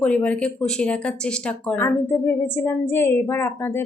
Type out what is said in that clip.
পরিবারকে খুশি রাখার চেষ্টা করে। আমি তো ভেবেছিলাম যে এবার আপনাদের